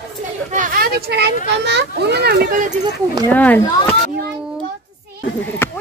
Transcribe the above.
Picturean ko mo? Ayan.